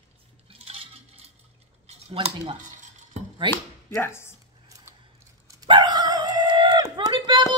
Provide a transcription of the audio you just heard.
One thing left, right? Yes. Fruity Pebbles!